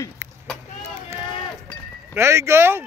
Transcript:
There you go.